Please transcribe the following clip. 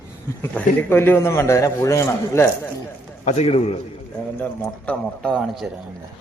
തല്ലിക്കൊല്ലിയൊന്നും വേണ്ട, അതിനെ പുഴുങ്ങണം അല്ലേ? പച്ചക്കിട്ട് പുഴുങ്ങണം. അവന്റെ മുട്ട കാണിച്ചു തരാം.